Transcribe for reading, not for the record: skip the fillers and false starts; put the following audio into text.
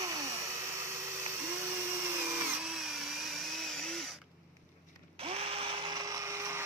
(no speech)